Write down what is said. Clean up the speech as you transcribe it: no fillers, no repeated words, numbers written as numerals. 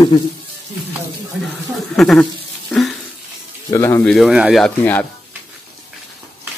चलो हम वीडियो में आ जाते हैं यार।